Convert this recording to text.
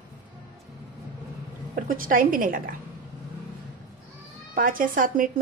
और कुछ टाइम भी नहीं लगा, 5 या 7 मिनट में।